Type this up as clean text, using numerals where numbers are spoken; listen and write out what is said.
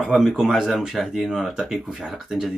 مرحبا بكم أعزائي المشاهدين، ونلتقيكم في حلقة جديدة.